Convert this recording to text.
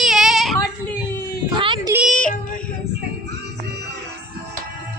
फाटली. फाटली.